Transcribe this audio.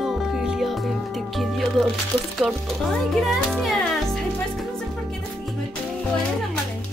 Argelia, te quería dar estas cartas. Ay, gracias. Ay, pues que no sé por qué decidí. Tú eres San Valentín.